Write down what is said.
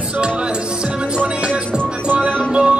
720S, Fall Out Boy.